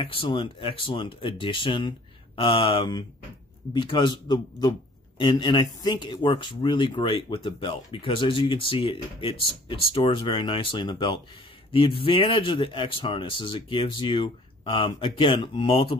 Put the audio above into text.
Excellent, excellent addition, because and I think it works really great with the belt, because as you can see, it stores very nicely in the belt. The advantage of the XHarness is it gives you, again, multiple